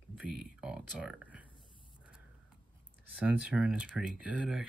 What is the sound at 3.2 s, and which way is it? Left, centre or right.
Speech, centre.